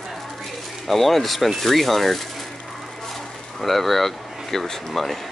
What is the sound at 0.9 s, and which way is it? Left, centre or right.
Speech, centre.